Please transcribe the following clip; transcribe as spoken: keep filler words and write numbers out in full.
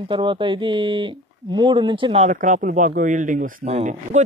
తర్వాత ఇది మూడు నుంచి నాలుగు క్రాపులు బాగా ఈల్డింగ్ వస్తుందండి.